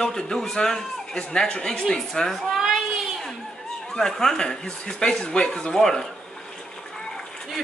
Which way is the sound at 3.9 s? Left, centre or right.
Centre.